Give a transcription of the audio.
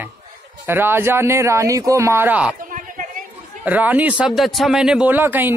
राजा ने रानी को मारा। रानी शब्द अच्छा मैंने बोला कहीं?